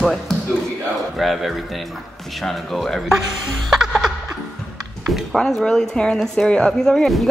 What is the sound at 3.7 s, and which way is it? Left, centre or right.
Music, centre.